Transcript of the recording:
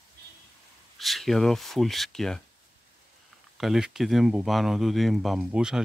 Σχεδόν full σκιά. Καλύφκει την που πάνω τούτη την μπαμπούσα.